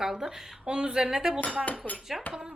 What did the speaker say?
Kaldı. Onun üzerine de bundan koyacağım. Bakalım.